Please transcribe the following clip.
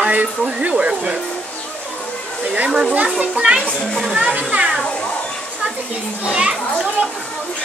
Hij heeft wel heel erg lef. En jij maar hopen. Pakken, pakken, pakken. Schattig is die, hè?